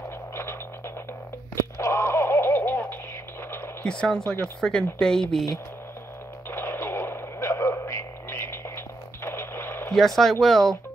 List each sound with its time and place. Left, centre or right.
0.4 s frog: left
1.5 s a sound: left
3.8 s speech: centre
6.5 s radio: left
9.8 s speech: centre